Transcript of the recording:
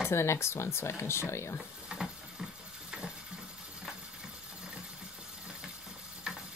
To the next one so I can show you.